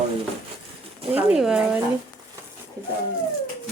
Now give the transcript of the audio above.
এই বাবালি।